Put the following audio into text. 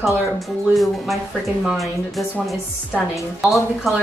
Color blew my freaking mind. This one is stunning. All of the colors